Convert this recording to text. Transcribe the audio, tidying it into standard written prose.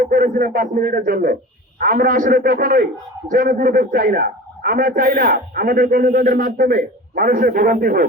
করেছিলাম 5 মিনিটের জন্য। আমরা আসলে কখনোই জনদুর্ভোগ চাই না। আমরা চাই না আমাদের কর্মকাণ্ডের মাধ্যমে মানুষের ভোগান্তি হোক।